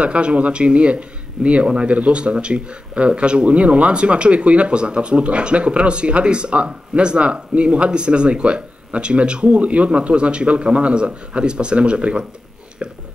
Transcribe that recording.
Kažemo, znači nije onaj vjerodostojan, znači kaže u njenom lancu ima čovjek koji je nepoznat apsolutno, znači neko prenosi hadis, a ne zna, ni muhadis ne zna i ko je. Znači medžhul i odmah to je znači velika mahana za hadis pa se ne može prihvatiti.